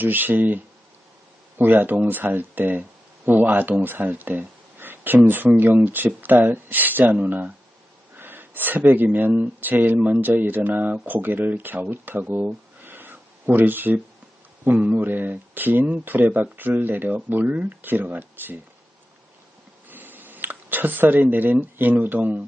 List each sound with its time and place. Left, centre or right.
0.0 s speech: right
12.5 s a sound: right
14.6 s speech: right
19.9 s speech: right